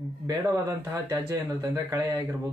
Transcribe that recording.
ಬೇಡವಾದಂತಹ ತ್ಯಾಜ್ಯ ಏನಿರುತ್ತೆ ಅಂದರೆ ಕಳೆ ಆಗಿರ್ಬೋದು.